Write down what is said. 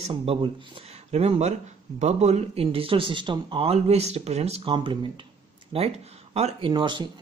Some bubble. Remember, bubble in digital system always represents complement, right? Or inversion.